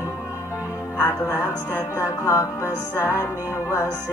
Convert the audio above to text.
I glanced at the clock beside me, was.